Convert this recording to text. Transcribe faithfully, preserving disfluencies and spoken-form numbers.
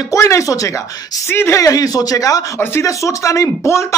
कोई नहीं सोचेगा, सीधे यही सोचेगा और सीधे सोचता नहीं बोलता।